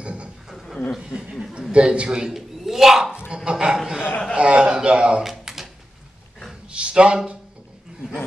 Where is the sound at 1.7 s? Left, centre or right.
Right.